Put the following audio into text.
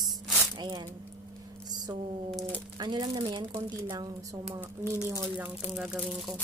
Ayan. So, ano lang naman yan, konti lang. So, mga mini haul lang itong gagawin ko.